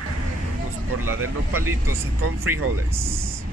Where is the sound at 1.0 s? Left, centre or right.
Right.